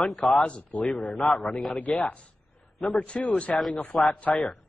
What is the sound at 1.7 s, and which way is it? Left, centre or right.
Speech, left.